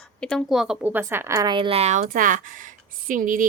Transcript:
ไม่ต้องกลัวกับอุปสรรคอะไรแล้วจ้ะ สิ่งดี